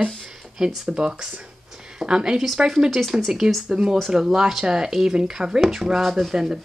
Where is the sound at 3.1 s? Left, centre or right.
Centre.